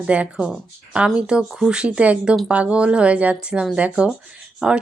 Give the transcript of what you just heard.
দেখো, আমি তো খুশিতে একদম পাগল হয়ে যাচ্ছিলাম। দেখো আবার।